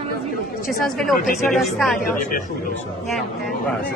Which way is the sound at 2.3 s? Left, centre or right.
Left.